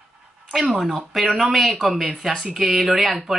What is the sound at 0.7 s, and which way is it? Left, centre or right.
Speech, centre.